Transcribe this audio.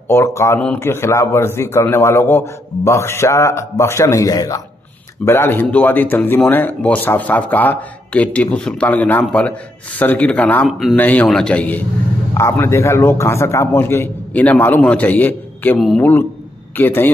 और कानून की खिलाफ वर्जी करने वालों को बख्शा नहीं जाएगा। बहरहाल हिंदूवादी तंजीमों ने बहुत साफ साफ कहा कि टीपू सुल्तान के नाम पर सर्किल का नाम नहीं होना चाहिए। आपने देखा लोग कहाँ से कहाँ पहुँच गए। इन्हें मालूम होना चाहिए कि मुल्क के तईं।